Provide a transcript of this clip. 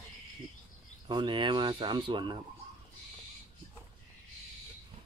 เอาแหนมา3ส่วนนะครับ